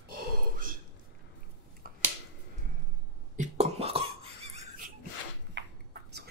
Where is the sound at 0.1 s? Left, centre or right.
Right.